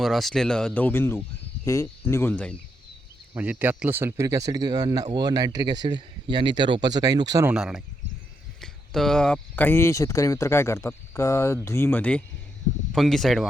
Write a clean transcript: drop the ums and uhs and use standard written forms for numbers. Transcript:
असलेलं दवबिंदू हे निघून जाईल. म्हणजे त्यातलं सल्फ्युरिक ॲसिड व नायट्रिक ॲसिड यांनी त्या रोपाचं काही नुकसान होणार नाही. तर काही शेतकरी मित्र काय करतात का, धुईमध्ये फंगीसाईड.